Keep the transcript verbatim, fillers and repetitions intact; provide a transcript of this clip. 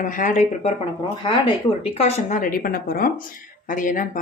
நம்ம hair dye prepare பண்ண போகிறோம். ஹேர் டைக்கு ஒரு டிகாஷன் தான் ரெடி பண்ண போகிறோம். அது என்னன்னு.